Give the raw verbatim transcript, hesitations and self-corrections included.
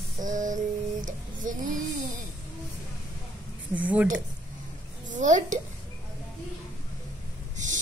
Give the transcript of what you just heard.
Will Would. Would.